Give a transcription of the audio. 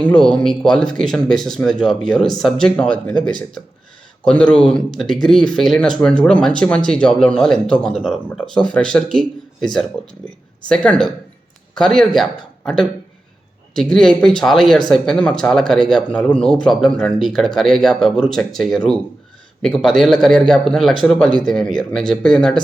లో మీ qualification basis మీద job ఇయ్యరు, సబ్జెక్ట్ నాలెడ్జ్ మీద బేస్ అవుతారు. కొందరు డిగ్రీ ఫెయిల్ అయిన స్టూడెంట్స్ కూడా మంచి మంచి జాబ్లో ఉన్న వాళ్ళు ఎంతో మంది ఉన్నారు అనమాట. సో ఫ్రెషర్కి ఇది సరిపోతుంది. Second, career gap. అంటే డిగ్రీ అయిపోయి చాలా ఇయర్స్ అయిపోయింది, మాకు చాలా కెరియర్ గ్యాప్ ఉన్న వాళ్ళు నో ప్రాబ్లం, రండి. ఇక్కడ కెరియర్ గ్యాప్ ఎవరు చెక్ చేయరు. మీకు 10 ఏళ్ళ కెరియర్ గ్యాప్ ఉందని 1,00,000 రూపాయలు జీతం ఏమి ఇయ్యరు. నేను చెప్పేది ఏంటంటే